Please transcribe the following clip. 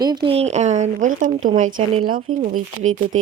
Evening and welcome to my channel Loving with ঋতুতে।